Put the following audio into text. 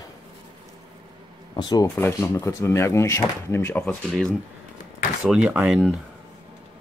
Achso, vielleicht noch eine kurze Bemerkung. Ich habe nämlich auch was gelesen. Es soll hier ein